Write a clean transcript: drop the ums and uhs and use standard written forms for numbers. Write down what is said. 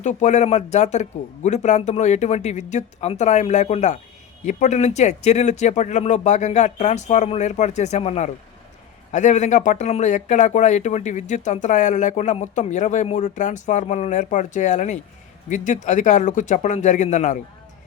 పోలేరమ్మ జాతరకు గుడి ప్రాంతంలో ఎటువంటి విద్యుత్ అంతరాయం లేకుండా ఇప్పటి నుంచే చర్యలు చేపట్టడంలో భాగంగా ట్రాన్స్ఫార్మర్లు ఏర్పాటు చేశామన్నారు. అదేవిధంగా పట్టణంలో ఎక్కడా కూడా ఎటువంటి విద్యుత్ అంతరాయాలు లేకుండా మొత్తం 23 ట్రాన్స్ఫార్మర్లను ఏర్పాటు చేయాలని విద్యుత్ అధికారులకు చెప్పడం జరిగిందన్నారు.